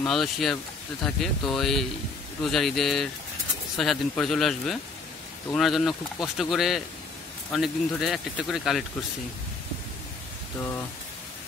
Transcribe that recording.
মালয়েশিয়াতে থাকে, তো এই রোজার ঈদের 6-7 দিন পরে চলে আসবে। তো ওনার জন্য খুব কষ্ট করে অনেক দিন ধরে একটা একটা করে কালেক্ট করছি। তো।